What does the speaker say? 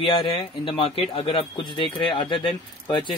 है in the market. अगर आप कुछ देख रहे हैं other than purchase.